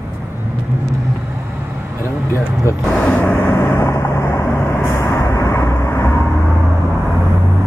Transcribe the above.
I don't get the.